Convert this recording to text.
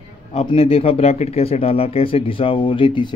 आपने देखा ब्रैकेट कैसे डाला, कैसे घिसा वो रेती से।